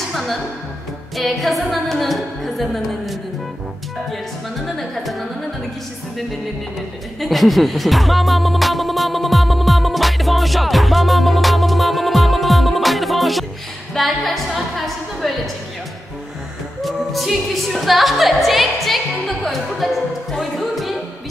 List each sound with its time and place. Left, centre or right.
1.1 s music: centre
4.6 s music: centre
7.2 s music: centre
16.8 s music: centre